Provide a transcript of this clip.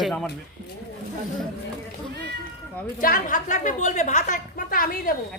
যার ভাত লাগবে বলবে, ভাত একমাত্র আমিই দেবো।